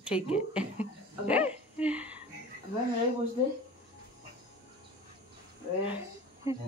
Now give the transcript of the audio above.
ठीक है। अबे मेरा भी पूछ दे।